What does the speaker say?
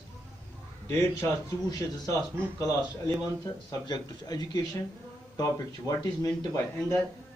ڈیٹ چھُ آز 24/6/2020، کلاس چھُ 11th، subject چھُ ایجوکیشن، ٹاپک چھُ What is meant by anger۔